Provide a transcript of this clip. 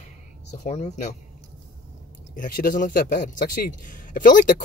Is the horn move? No. It actually doesn't look that bad. It's actually, I feel like the